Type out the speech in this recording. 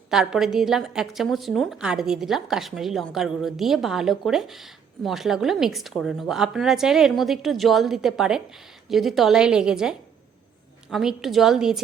তারপরে দিয়ে দিলাম 1 চামচ নুন আর দিয়ে দিলাম কাশ্মীরি লঙ্কার গুঁড়ো। দিয়ে ভালো করে মশলাগুলো মিক্সড করে নেবো। আপনারা চাইলে এর মধ্যে একটু জল দিতে পারেন যদি তলায় লেগে যায়। আমি একটু জল দিয়েছি।